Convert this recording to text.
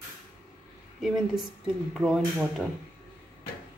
Even this will grow in water.